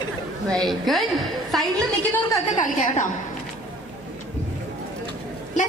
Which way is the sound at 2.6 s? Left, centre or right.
Left.